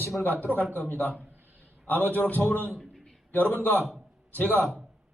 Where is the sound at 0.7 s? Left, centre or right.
Left.